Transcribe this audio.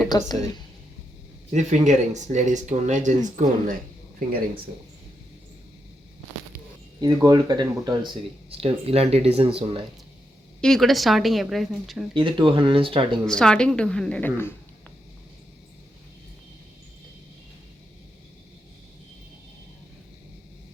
వస్తుంది. ఇది finger rings, లేడీస్కి ఉన్నాయి, జెంట్స్కి ఉన్నాయి ఫింగర్ రింగ్స్. ఇది గోల్డ్ ప్యాటర్న్ బుట్టాల్స్. ఇవి స్టెప్ ఇలాంటి డిజైన్స్ ఉన్నాయి. ఇవి కూడా స్టార్టింగ్ ఏ ప్రైస్ నుంచి ఉంది? ఇది 200 నుంచి స్టార్టింగ్. స్టార్టింగ్ 200.